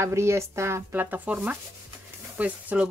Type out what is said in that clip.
Abrí esta plataforma, pues se los